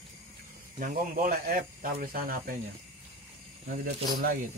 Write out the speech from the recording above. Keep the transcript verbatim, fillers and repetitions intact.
Nyanggong boleh F, taruh di sana H P-nya. Nanti dia turun lagi itu.